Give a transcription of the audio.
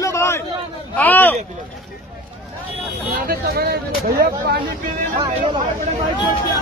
भाई आओ भैया, पानी पी।